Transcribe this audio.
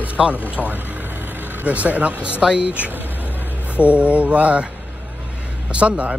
It's carnival time. They're setting up the stage for a Sunday.